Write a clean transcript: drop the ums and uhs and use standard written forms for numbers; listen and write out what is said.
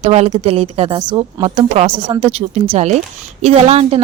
వాళ్ళకి తెలియదు కదా. సో మొత్తం ప్రాసెస్ అంతా చూపించాలి. ఇది ఎలా అంటే.